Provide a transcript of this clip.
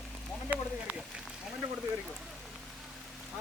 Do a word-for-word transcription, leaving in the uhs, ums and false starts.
Momentum കൊടുത്ത് കയറിക്കോ, momentum കൊടുത്ത് കയറിക്കോ.